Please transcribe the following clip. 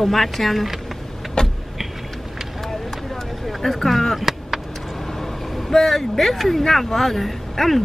On my channel. It's called, but it's basically not vlogging. I'm